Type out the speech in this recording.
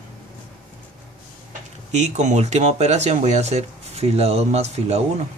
Y como última operación voy a hacer fila 2 más fila 1.